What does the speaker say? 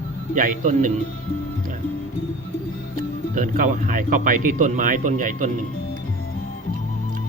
ใหญ่ต้นหนึ่ง เดินเข้าหายเข้าไปที่ต้นไม้ต้นใหญ่ต้นหนึ่ง